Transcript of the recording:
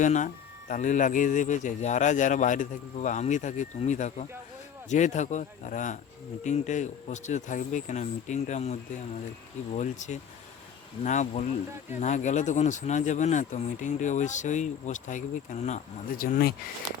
না, তালি লাগিয়ে দেবে যে যারা যারা বাইরে থাকবে বা আমি থাকি, তুমি থাকো, যে থাকো, তারা মিটিংটায় উপস্থিত থাকবে। কেন মিটিংটার মধ্যে আমাদের কি বলছে না গেলে তো কোনো শোনা যাবে না। তো মিটিংটি অবশ্যই উপস্থিত থাকবে, কেননা আমাদের জন্যই।